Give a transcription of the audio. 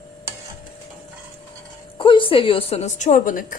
Koyu seviyorsanız çorbanın